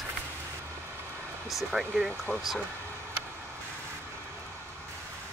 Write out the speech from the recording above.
Let me see if I can get in closer.